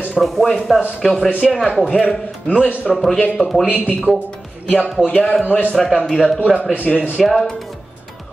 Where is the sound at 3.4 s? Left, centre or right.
Left.